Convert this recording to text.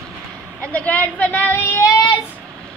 And the grand finale is...